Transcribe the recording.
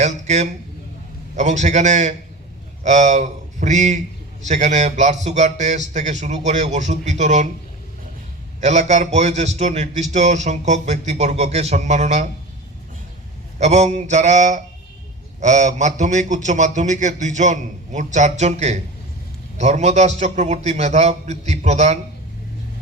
Health camp এবং সেখানে free, সেখানে blood sugar test থেকে শুরু করে ওষুধ বিতরণ, এলাকার বয়োজ্যেষ্ঠ নির্দিষ্ট সংখ্যক ব্যক্তিবর্গকে সম্মাননা এবং যারা মাধ্যমিক, উচ্চ মাধ্যমিকের দুইজন, মোট চারজনকে ধর্মদাস চক্রবর্তী মেধাবৃত্তি প্রদান।